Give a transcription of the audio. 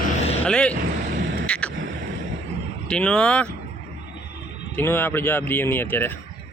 હલે ટીનો, ટીનો આપણે જવાબ દઈએ નહીં અત્યારે.